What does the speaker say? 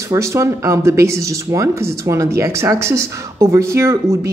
First one, the base is just 1 because it's 1 on the x-axis. Over here would be